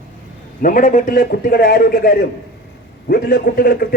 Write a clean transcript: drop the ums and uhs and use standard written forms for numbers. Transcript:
നമ്മുടെ വീട്ടിലെ കുട്ടികളുടെ ആരോഗ്യകാര്യം, വീട്ടിലെ കുട്ടികൾ കൃത്യ.